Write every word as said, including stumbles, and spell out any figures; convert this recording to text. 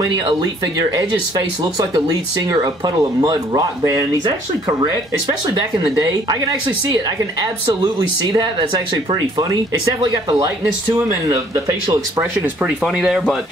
Elite figure, Edge's face looks like the lead singer of Puddle of Mudd rock band, and he's actually correct, especially back in the day. I can actually see it. I can absolutely see that. That's actually pretty funny. It's definitely got the likeness to him, and the, the facial expression is pretty funny there, but